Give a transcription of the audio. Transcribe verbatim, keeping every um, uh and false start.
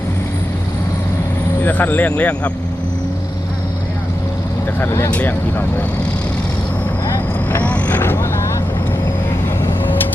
นี่จะขั้นเลี่ยงเลี่ยงครับ นี่จะขั้นเลี่ยงเลี่ยงพี่น้องเลย